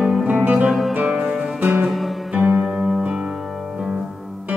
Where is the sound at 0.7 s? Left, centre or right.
Centre.